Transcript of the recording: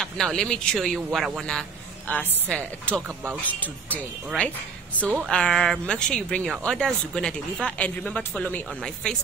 Now let me show you what I wanna talk about today. All right, so make sure you bring your orders, we're gonna deliver, and remember to follow me on my Facebook.